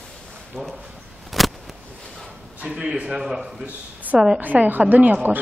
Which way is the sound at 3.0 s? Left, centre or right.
Centre.